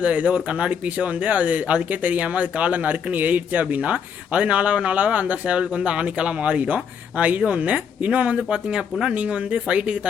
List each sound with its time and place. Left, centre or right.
0.0 s speech: right